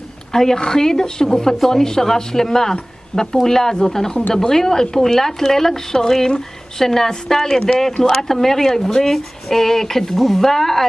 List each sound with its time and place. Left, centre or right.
0.3 s speech: centre